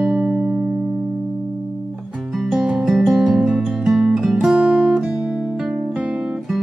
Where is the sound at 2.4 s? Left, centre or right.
Centre.